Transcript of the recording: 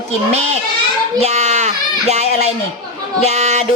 กลิ่นเมฆ ยายอะไรนี่ ยาด